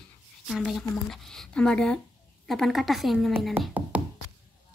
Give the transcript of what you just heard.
Jangan banyak ngomong deh. Tambah ada 8 ke atas ya ini mainannya.